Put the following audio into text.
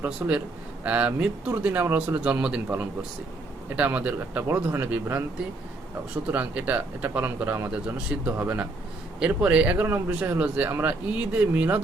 রসুলের মৃত্যুর দিনে আমরা রসুলের জন্মদিন পালন করছি, এটা আমাদের একটা বড় ধরনের বিভ্রান্তি। সুতরাং এটা এটা পালন করা আমাদের জন্য সিদ্ধ হবে না। এরপরে 11 নম্বর বিষয় হলো যে আমরা ঈদে মিলাদ।